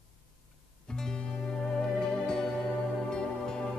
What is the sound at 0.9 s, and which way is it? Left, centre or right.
Music, centre.